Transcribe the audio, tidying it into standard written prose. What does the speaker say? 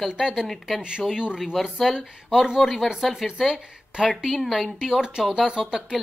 निकलता है then it can show you reversal, और वो रिवर्सल फिर से 1390 और 1400 तक के।